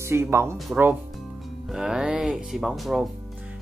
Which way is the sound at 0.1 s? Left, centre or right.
Right.